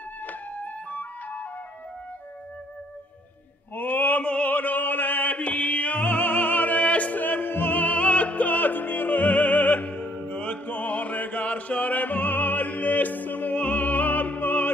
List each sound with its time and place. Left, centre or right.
0.2 s music: left
3.7 s mantra: left